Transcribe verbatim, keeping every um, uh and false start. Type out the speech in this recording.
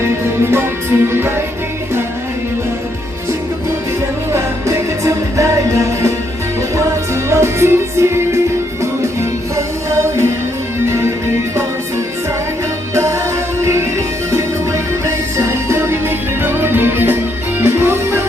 แต่ว่าเท่าไรไม่หายเลยฉันก็พูดอย่างนั้นแหละไม่เคยทำได้เลยบอกว่าจะลบทุกที พูดกี่ครั้งแล้วยังไงในตอนสุดท้ายก็แบบนี้คิดเอาไว้ข้างในใจก็ไม่มีใครรู้นี่ รู้มัน